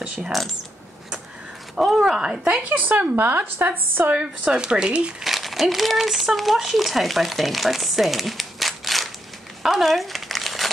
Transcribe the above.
That she has. All right, thank you so much. That's so, so pretty. And here is some washi tape, I think. Let's see. Oh no.